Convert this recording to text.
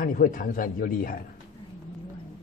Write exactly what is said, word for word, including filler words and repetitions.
那你会弹出来，你就厉害了。